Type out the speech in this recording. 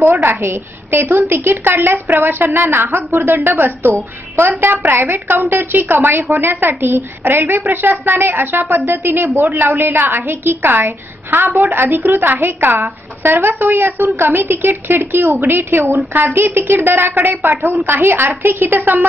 Board आहे. तेथून ticket काढल्यास प्रवाशांना नाहक भुर्दंड बसतो. पण त्या प्रायव्हेट काउंटरची कमाई होण्यासाठी रेल्वे प्रशासनाने अशा पद्धतीने बोर्ड लावलेला आहे की काय? हा बोर्ड अधिकृत आहे का? सर्व सोयी असून कमी तिकीट खिडकी उघडी ठेवून खाजगी तिकीट दराकडे पाठवून काही आर्थिक हितसंबंध.